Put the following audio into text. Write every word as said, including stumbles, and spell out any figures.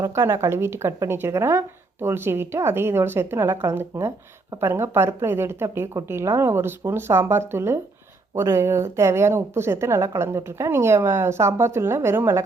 சொரக்காய் நான் கழுவிட்டு கட் பண்ணி வச்சுருக்கிறேன். தோல் சீவிட்டு அதையும் இதோடு சேர்த்து நல்லா கலந்துக்குங்க. இப்போ பாருங்கள், பருப்பில் இதை எடுத்து அப்படியே கொட்டிடலாம். ஒரு ஸ்பூன் சாம்பார் தூள், ஒரு தேவையான உப்பு சேர்த்து நல்லா கலந்து விட்ருக்கேன். நீங்கள் சாம்பார் தூள்னால் வெறும் மிளகாய்.